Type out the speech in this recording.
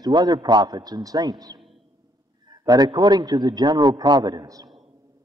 To other prophets and saints, but according to the general providence.